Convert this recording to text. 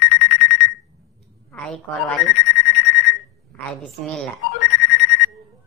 Ayi call wari. Ay bisimilla.